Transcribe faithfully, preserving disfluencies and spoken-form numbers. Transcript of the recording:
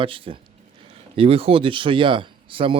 Бачите? І виходить, що я само.